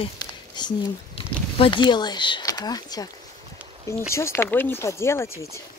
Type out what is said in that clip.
С ним поделаешь, а, Чак? И ничего с тобой не поделать ведь.